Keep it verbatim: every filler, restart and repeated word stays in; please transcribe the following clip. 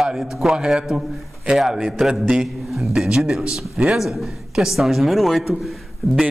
Gabarito correto é a letra D, D de Deus, beleza? Questão de número oito, D.